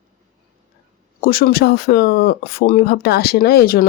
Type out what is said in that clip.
কুসুম সহ ফোমি ভাবটা আসে না, এই জন্য।